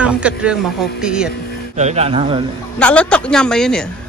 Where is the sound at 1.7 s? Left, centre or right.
Right.